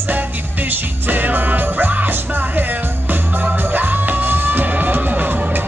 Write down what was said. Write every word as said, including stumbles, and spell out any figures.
Saggy fishy tail, brush my hair.